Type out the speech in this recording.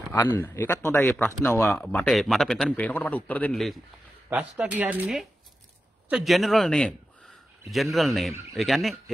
අන්න ඒකත් හොඳයි. මේ ප්‍රශ්න මට මෙතනින් පේනකොට මට උත්තර දෙන්න ලේසි. පැස්ටා කියන්නේ it's a general name. General name. ඒ කියන්නේ.